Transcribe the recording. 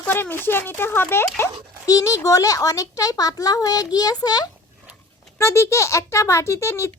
করে মিশিয়ে নিতে হবে। চিনি গলে অনেকটাই পাতলা হয়ে গিয়েছে। অন্যদিকে একটা বাটিতে নিচ্ছি।